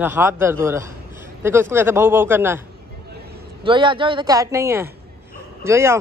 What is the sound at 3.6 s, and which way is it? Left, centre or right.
Speech, centre.